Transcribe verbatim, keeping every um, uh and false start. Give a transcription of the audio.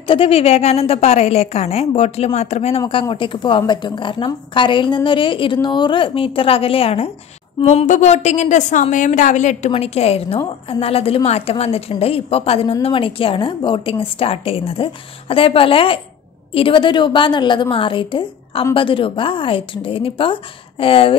അടുത്തത് വിവേകാനന്ദ പാറയിലേക്കാണ്. ബോട്ടിൽ മാത്രമേ നമുക്ക് അങ്ങോട്ടേക്ക് പോകാൻ പറ്റൂ. കാരണം കരയിൽ നിന്നൊരു ഇരുന്നൂറ് മീറ്റർ അകലെയാണ്. മുമ്പ് ബോട്ടിങ്ങിന്റെ സമയം രാവിലെ എട്ട് മണിക്കായിരുന്നു. എന്നാൽ അതിൽ മാറ്റം വന്നിട്ടുണ്ട്. ഇപ്പോൾ പതിനൊന്ന് മണിക്കാണ് ബോട്ടിങ് സ്റ്റാർട്ട് ചെയ്യുന്നത്. അതേപോലെ ഇരുപത് രൂപ എന്നുള്ളത് മാറിയിട്ട് അമ്പത് രൂപ ആയിട്ടുണ്ട്. ഇനിയിപ്പോൾ.